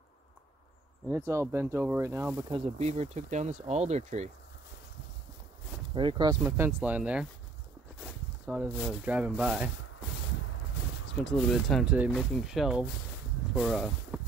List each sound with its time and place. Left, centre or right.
1.0 s speech: centre
2.6 s speech: right
5.9 s speech: centre
11.2 s speech: centre